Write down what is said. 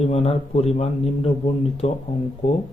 জরিমানার পরিমাণ নিম্নবর্ণিত অঙ্ক।